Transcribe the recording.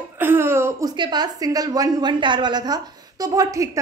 उसके पास single one tyre वाला था तो बहुत ठीक था।